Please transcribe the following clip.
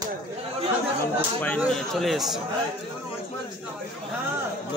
Mintu point নিয়ে চলে এসছে।